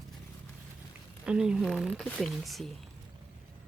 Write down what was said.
อันนี้หัวมันคือเป็นจั่งซี้